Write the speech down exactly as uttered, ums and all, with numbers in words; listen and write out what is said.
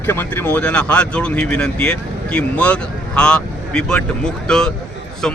मुख्यमंत्री महोदयांना हात जोडून ही विनंती आहे की मग हा बिबट मुक्त.